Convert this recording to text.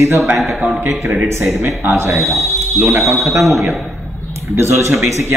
सीधा bank account के credit side में आ जाएगा। लोन अकाउंट खत्म हो गया। Dissolution basic.